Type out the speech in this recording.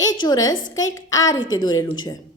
એ ચોરસ કંઈક આ રીતે દોરેલું છે.